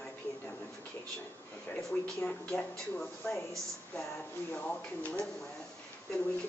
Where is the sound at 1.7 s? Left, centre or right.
Centre.